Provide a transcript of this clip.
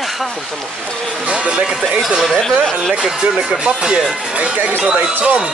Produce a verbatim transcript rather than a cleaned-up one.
Komt helemaal goed. We lekker te eten, wat hebben we? Een lekker dunne kebabje. En kijk eens wat eet Twan.